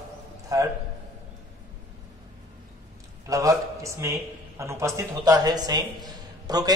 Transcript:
Third, प्लवक इसमें अनुपस्थित होता है। सेम।